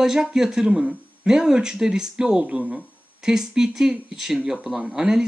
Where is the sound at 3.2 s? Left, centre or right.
Centre.